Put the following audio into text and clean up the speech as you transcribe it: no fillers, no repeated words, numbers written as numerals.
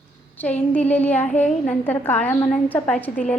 चैन दिलेली आहे. नंतर काळ्या मण्यांचा पॅच दिलेला.